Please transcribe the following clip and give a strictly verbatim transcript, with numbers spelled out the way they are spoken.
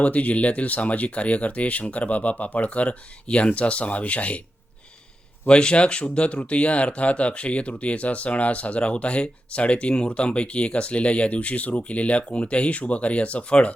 अमरावती जिल्ह्यातील सामाजिक कार्यकर्ते शंकरबाबा पापळकर यांचा समावेश आहे. वैशाख शुद्ध तृतीया अर्थात अक्षय्य तृतीयेचा सण आज साजरा होत आहे. साडेतीन मुहूर्तांपैकी एक असलेल्या या दिवशी सुरू केलेल्या कोणत्याही शुभकार्याचं फळ.